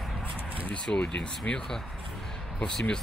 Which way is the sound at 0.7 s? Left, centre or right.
Left.